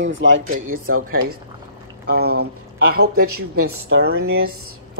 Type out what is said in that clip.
Seems like that it's okay. I hope that you've been stirring this.